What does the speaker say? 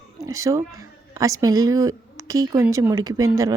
So ఆ స్మెల్కి కొంచెం ఉడికిపోయిన తర్వాత.